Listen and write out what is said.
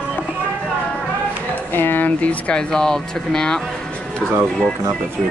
And these guys all took a nap. Because I was woken up at 3